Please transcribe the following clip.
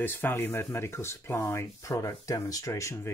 This ValuMed Medical Supply product demonstration